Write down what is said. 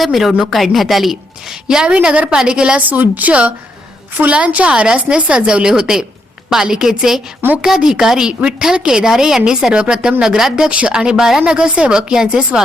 मिरवणूक काढण्यात आली. यावेळी नगरपालिकेला सुसज्ज फुलांच्या आरासने सजवले होते. पालिकेचे मुख्याधिकारी विठ्ठल केदारे यांनी सर्वप्रथम नगराध्यक्ष आणि 12 नगरसेवक यांचे स्वागत.